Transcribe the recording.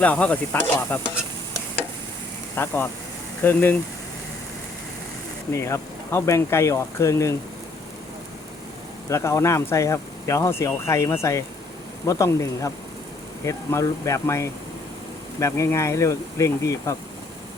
แล้วเขาก็สิตักออกครับ ตักออกเครื่องหนึง นี่ครับเขาแบ่งไก่ออกเครื่องหนึง แล้วก็เอาน้ำใส่ครับ เดี๋ยวเขาเสียวไข่มาใส่ บ่ต้องหนึ่งครับ เฮ็ดมาแบบใหม่ แบบง่ายๆเร่งรีบครับ